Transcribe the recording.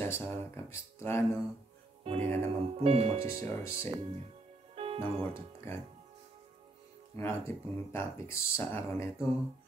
Cesar Capistrano, muli na naman po magsishare sa inyo ng Word of God. Ang ating pong topic sa araw na ito